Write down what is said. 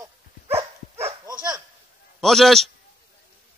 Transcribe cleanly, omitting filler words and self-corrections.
Môžem? Môžeš.